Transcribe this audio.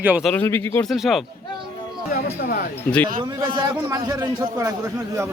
কি অবস্থা, রসুন বিক্রি করছেন সব? জি। জমি বেচে এখন মানুষের ঋণ শোধ করা প্রশ্ন।